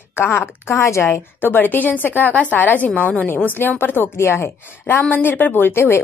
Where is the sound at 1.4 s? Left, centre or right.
Left.